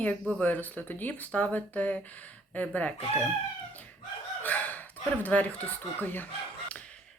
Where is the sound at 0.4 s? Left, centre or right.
Left.